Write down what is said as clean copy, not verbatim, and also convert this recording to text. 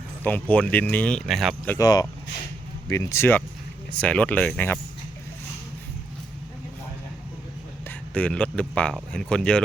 ตรงโพนดินนี้นะครับ แล้วก็ วินเชือกใส่รถเลยนะครับ ตื่นรถหรือเปล่า เห็นคนเยอะ